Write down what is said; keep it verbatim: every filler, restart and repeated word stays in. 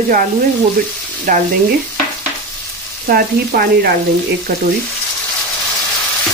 जो आलू है वो भी डाल देंगे, साथ ही पानी डाल देंगे एक कटोरी।